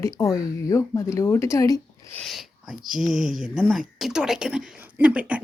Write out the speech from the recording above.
അയ്യോ, മതിലോട്ട് ചാടി. അയ്യേ, എന്നെ നക്കി തുടയ്ക്കുന്നേ.